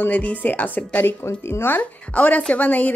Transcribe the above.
Donde dice aceptar y continuar. Ahora se van a ir.